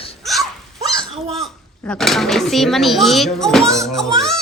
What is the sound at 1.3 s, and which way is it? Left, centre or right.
Speech, centre.